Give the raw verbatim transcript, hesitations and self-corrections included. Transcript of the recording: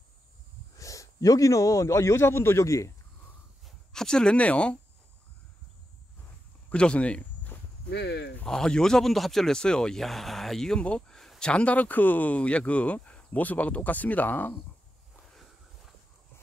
여기는 아, 여자분도 여기 합세를 했네요. 그죠, 선생님? 네. 아, 여자분도 합세를 했어요. 이야, 이건 뭐 잔다르크의 그 모습하고 똑같습니다.